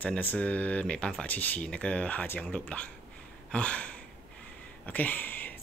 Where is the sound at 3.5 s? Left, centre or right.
Left.